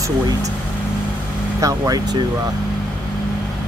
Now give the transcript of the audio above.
Sweet. Can't wait to